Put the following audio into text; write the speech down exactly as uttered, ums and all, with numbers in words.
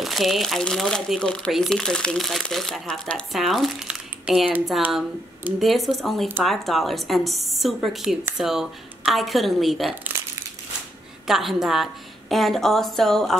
Okay, I know that they go crazy for things like this that have that sound. And um, this was only five dollars and super cute, so I couldn't leave it. Got him that. And also,